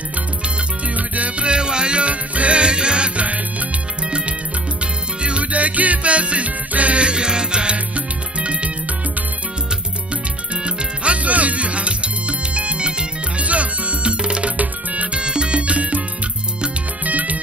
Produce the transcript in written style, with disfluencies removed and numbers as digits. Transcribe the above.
You dey play wayo, take your time. You dey keep person, take your time. Also give you answer. Na so.